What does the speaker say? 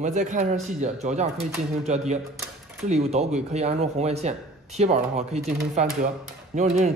我们再看一下细节，脚架可以进行折叠，这里有导轨可以安装红外线，提板的话可以进行翻折。你要认。